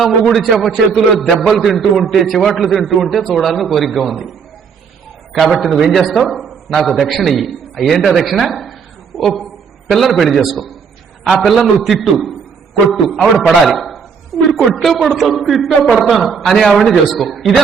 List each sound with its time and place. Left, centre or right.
0.0 s a man's voice: centre
5.3 s a man's voice: centre
15.8 s a man's voice: centre
16.0 s a man's voice: centre